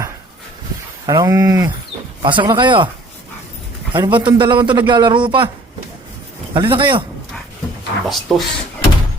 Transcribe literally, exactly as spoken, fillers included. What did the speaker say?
Anong... Pasok na kayo. Ano ba itong dalawang to naglalaro pa? Halina kayo. Bastos.